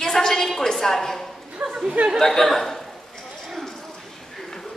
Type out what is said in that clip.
Je zavřený v kulisárně. Tak jdeme.